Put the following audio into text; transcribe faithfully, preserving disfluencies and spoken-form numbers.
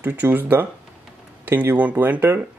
to choose the thing you want to enter.